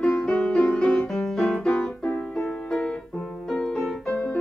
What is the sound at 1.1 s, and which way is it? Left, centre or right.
Music, centre.